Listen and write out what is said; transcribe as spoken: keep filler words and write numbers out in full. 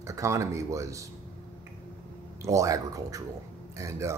Economy was all agricultural. And um,